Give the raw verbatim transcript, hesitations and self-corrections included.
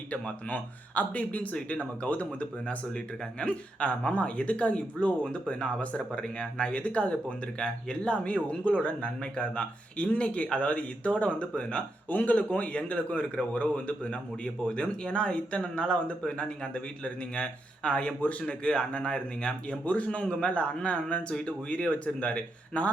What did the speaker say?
வீட்டை மாற்றணும் அப்படி இப்படின்னு சொல்லிட்டு நம்ம கௌதம் வந்து பார்த்தீங்கன்னா சொல்லிட்டு இருக்காங்க. மாமா எதுக்காக இவ்வளோ வந்து பார்த்தீங்கன்னா அவசரப்படுறீங்க? நான் எதுக்காக இப்போ வந்திருக்கேன்? எல்லாமே உங்களோட நன்மைக்காக தான். இன்னைக்கு அதாவது இதோட வந்து பார்த்தீங்கன்னா உங்களுக்கும் எங்களுக்கும் இருக்கிற உறவு வந்து பார்த்தீங்கன்னா முடிய போகுது. ஏன்னா இத்தனை நாளாக வந்து பார்த்தீங்கன்னா நீங்கள் அந்த வீட்டில் இருந்தீங்க, என் புருஷனுக்கு அண்ணனாக இருந்தீங்க. என் புருஷனும் உங்கள் மேலே அண்ணன் அண்ணன் சொல்லிட்டு உயிரே வச்சிருந்தாரு. நான்.